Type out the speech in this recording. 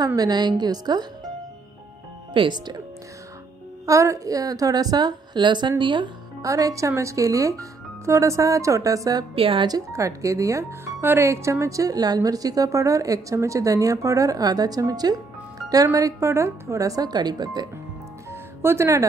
हम बनाएंगे उसका पेस्ट। और थोड़ा सा लहसुन दिया और 1 चम्मच के लिए थोड़ा सा छोटा सा प्याज काट के दिया और 1 चम्मच लाल मिर्ची का पाउडर, 1 चम्मच धनिया पाउडर, आधा चम्मच टर्मरिक पाउडर, थोड़ा सा कड़ी पत्ते उतना।